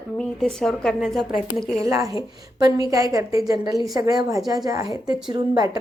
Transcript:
मी इथे सर्व करण्याचा प्रयत्न केलेला आहे, पण मी काय करते, जनरली सगळ्या भाज्या ज्या आहेत ते चिरून बॅटर.